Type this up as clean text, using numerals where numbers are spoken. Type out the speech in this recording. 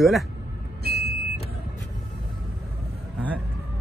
Lứa này. Đấy.